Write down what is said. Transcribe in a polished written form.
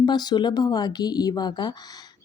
ತುಂಬ ಸುಲಭವಾಗಿ ಇವಾಗ.